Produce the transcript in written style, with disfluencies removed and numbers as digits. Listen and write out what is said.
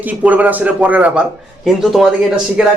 কি পড়বে না সেটা পরের ব্যাপার, কিন্তু তোমাদেরকে এটা শিখে রাখ।